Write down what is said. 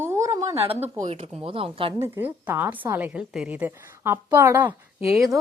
தூரமா நடந்து போயிட்டு இருக்கும்போது அவன் கண்ணுக்கு தார் சாலைகள் தெரியுது. அப்பாடா, ஏதோ.